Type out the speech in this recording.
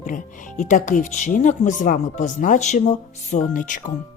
І такий вчинок ми з вами позначимо сонечком.